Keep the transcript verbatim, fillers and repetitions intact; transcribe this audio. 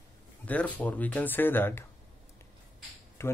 Therefore, we can say that.